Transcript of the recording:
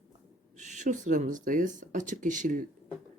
Şu sıramızdayız. Açık yeşil.